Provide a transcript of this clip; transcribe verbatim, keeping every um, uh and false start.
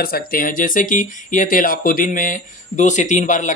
सकते हैं। जैसे कि ये तेल आपको दिन में दो से तीन बार।